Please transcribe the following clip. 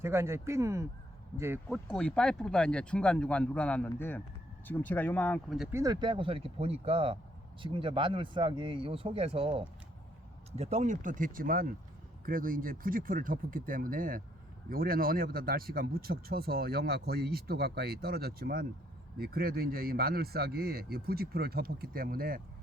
제가 이제 핀 이제 꽂고 이 파이프로 다 이제 중간중간 눌러놨는데, 지금 제가 요만큼 이제 핀을 빼고서 이렇게 보니까 지금 이제 마늘싹이 요 속에서 이제 떡잎도 됐지만 그래도 이제 부직포를 덮었기 때문에 올해는 어느 해보다 날씨가 무척 추워서 영하 거의 20도 가까이 떨어졌지만 그래도 이제 이 마늘싹이 이 부직포를 덮었기 때문에.